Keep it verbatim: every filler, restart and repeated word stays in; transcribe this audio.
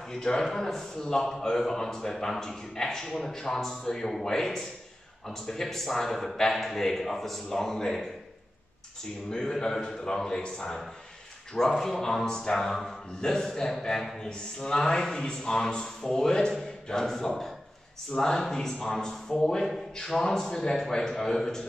You don't want to flop over onto that bum cheek. You actually want to transfer your weight onto the hip side of the back leg of this long leg. So you move it over to the long leg side. Drop your arms down, lift that back knee, slide these arms forward, don't flop. Slide these arms forward, transfer that weight over to the